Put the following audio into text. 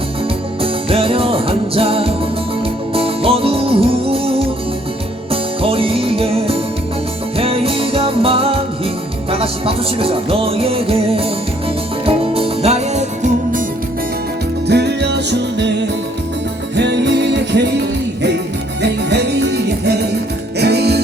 내려앉아 어두운 거리에 해가 많이 다 같이 박수 치면서 너에게 나의 꿈 들려주네. Hey hey hey hey hey hey.